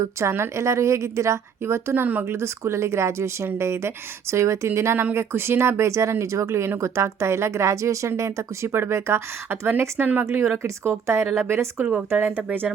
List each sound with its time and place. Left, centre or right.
0.0 s speech: right
11.9 s speech: centre